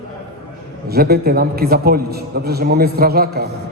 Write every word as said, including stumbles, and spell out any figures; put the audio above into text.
Żeby te lampki zapolić. Dobrze, że mamy strażaka.